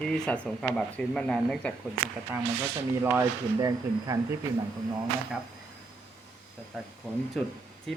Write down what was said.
ที่สะสมความอับชื้นมานานเนื่องจากขนของกระตังมันก็จะมีรอยผื่นแดงผื่นคันที่ผิวหนังของน้องนะครับ จะตัดขนจุดที่